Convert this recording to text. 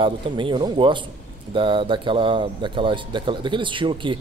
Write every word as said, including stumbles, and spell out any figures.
Também. Eu não gosto da, daquela, daquela, daquela, daquele estilo que.